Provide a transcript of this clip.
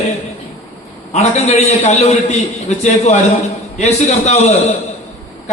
അടക്കം കഴിഞ്ഞ് കല്ലുരുട്ടി വെച്ചേക്കുമായിരുന്നു. യേശു കർത്താവ്.